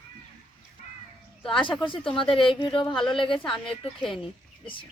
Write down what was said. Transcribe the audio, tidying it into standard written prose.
তো আশা করছি তোমাদের এই ভিডিও ভালো লেগেছে। আমি একটু খেয়ে নিই।